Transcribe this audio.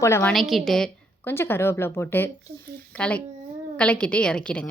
போல் வணக்கிட்டு கொஞ்சம் கருவேப்பிலை போட்டு கலக்கிட்டு இறக்கிடுங்க.